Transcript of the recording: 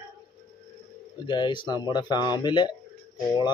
Guys, നമ്മുടെ ഫാമിലെ പോള.